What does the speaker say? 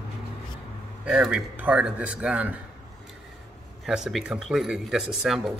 Every part of this gun has to be completely disassembled.